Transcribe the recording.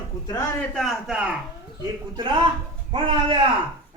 કૂતરા રહેતા હતા. એ કૂતરા પણ આવ્યા.